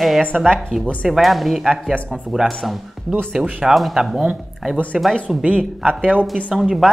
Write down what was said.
É essa daqui. Você vai abrir aqui as configurações do seu Xiaomi, tá bom? Aí você vai subir até a opção de